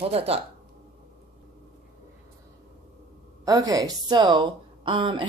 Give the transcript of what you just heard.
Hold that thought. Okay, so it